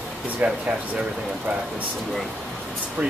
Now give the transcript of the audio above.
He's a guy that catches everything in practice. And it's pretty.